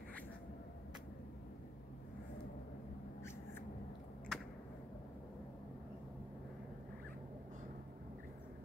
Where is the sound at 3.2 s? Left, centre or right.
Centre.